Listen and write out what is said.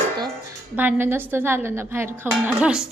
भांडण नसतं झालं ना, बाहेर खाऊन आलो असतो.